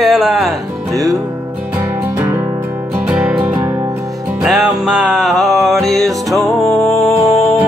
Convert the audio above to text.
I do? Now my heart is torn.